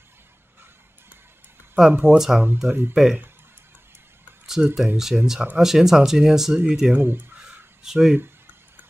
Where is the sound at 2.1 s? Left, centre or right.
Centre.